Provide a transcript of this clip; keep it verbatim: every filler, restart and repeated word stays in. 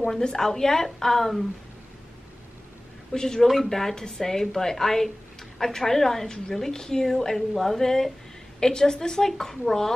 Worn this out yet, um, which is really bad to say, but I, I've tried it on. It's really cute. I love it. It's just this like crop.